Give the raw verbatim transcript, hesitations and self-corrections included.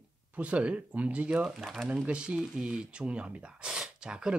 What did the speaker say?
붓을 움직여 나가는 것이 중요합니다. 자, 그런.